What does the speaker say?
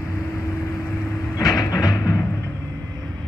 (no speech)